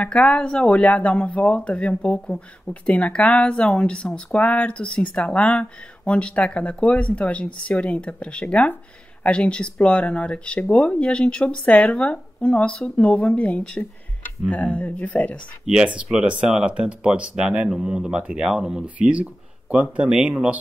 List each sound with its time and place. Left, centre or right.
0.0 s speech: left
15.6 s speech: centre